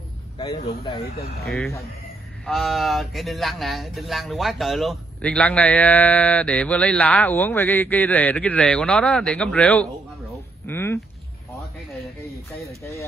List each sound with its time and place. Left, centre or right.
0.4 s speech: centre
1.4 s speech: centre
10.7 s a sound: centre